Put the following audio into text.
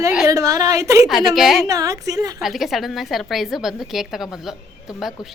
2 ವಾರ ಆಯ್ತೈತೆ, ನಮ್ಮ ಇನ್ನೂ ಹಾಕ್ಸಿಲ್ಲ. ಅದಕ್ಕೆ ಸಡನ್ ಆಗಿ ಸರ್ಪ್ರೈಸು ಬಂದು ಕೇಕ್ ತಗೊಂಬಂದ್ಲು. ತುಂಬ ಖುಷಿ.